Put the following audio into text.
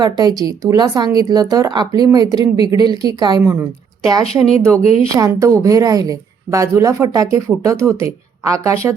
वाटायची, तुला सांगितलं तर आपली मैत्रीण बिघडेल की काय म्हणून. त्या क्षणी दोघेही शांत उभे राहिले. बाजूला फटाके फुटत होते. आकाशात.